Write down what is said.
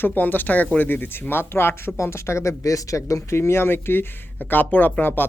50 টাকা করে দিয়ে দিচ্ছি, মাত্র 850 টাকাতে বেস্ট একদম প্রিমিয়াম একটি কাপড় আপনারা পাচ্ছেন।